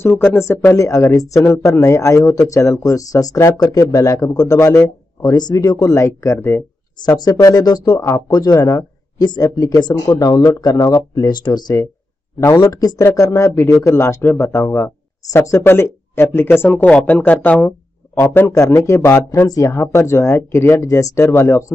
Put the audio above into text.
शुरू करने से पहले अगर इस चैनल पर नए आए हो तो चैनल को सब्सक्राइब करके बेल आइकन को दबा ले और इस वीडियो को लाइक कर दे। सबसे पहले दोस्तों आपको जो है ना इस एप्लीकेशन को डाउनलोड करना होगा प्ले स्टोर से। डाउनलोड किस तरह करना है वीडियो के लास्ट में बताऊंगा। सबसे पहले एप्लीकेशन को ओपन करता हूं। ओपन करने के बाद फ्रेंड्स यहाँ पर जो है क्रिएट जेस्टर वाले ऑप्शन।